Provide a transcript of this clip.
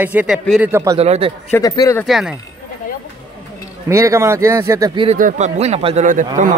Hay 7 espíritus para el dolor de... ¿7 espíritus tiene? Mire, camarón, tienen 7 espíritus bueno para el dolor de estómago.